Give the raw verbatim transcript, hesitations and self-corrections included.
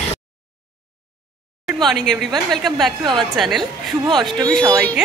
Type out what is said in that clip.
Good morning everyone, welcome back to our channel. Shubho Ashtami সবাইকে।